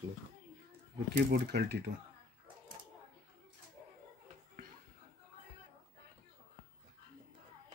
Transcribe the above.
இப்போ கீபோர்டு கழட்டிட்டோம்.